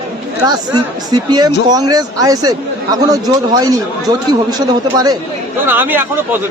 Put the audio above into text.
তা CPM, Congress, ISF এখনো জোট হয়নি, জোট কি ভবিষ্যতে হতে পারে? দেখুন, আমি এখনো পজিটিভ।